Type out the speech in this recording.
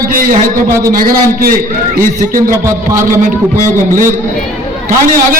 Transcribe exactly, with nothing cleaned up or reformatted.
ఈ హైదరాబాద్ నగరానికి, ఈ సికింద్రాబాద్ పార్లమెంట్కు ఉపయోగం లేదు. కానీ అదే.